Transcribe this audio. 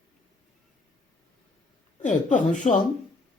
Evet, bakın şu an.